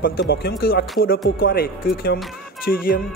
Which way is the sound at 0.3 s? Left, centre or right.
Left.